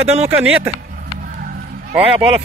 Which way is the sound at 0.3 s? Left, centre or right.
Centre.